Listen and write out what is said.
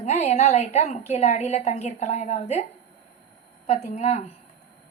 ஏன்னா லைட்டாக கீழே அடியில் தங்கியிருக்கலாம் ஏதாவது. பார்த்தீங்களா?